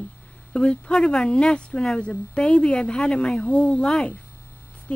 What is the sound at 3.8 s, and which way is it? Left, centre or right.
Speech, centre.